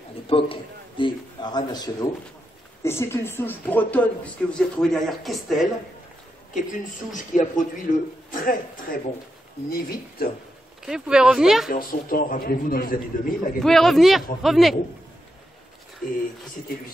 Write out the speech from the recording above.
À l'époque des haras nationaux. Et c'est une souche bretonne, puisque vous y retrouvez derrière Kestel, qui est une souche qui a produit le très très bon Nivit. Ok, vous pouvez revenir. Qui en son temps, rappelez-vous, dans les années 2000, a gagné Vous pouvez revenir, revenez. Et qui s'était lui.